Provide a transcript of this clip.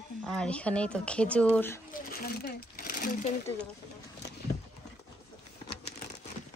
আর এখানেই তো খেজুর।